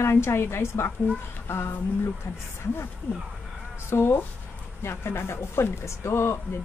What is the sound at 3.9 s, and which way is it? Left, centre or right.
A woman's voice, left.